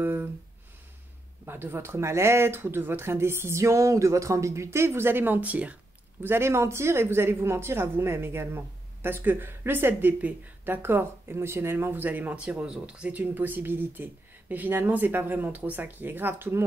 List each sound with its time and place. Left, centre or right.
0.0 s a sound: right
1.4 s speech: right
6.2 s speech: right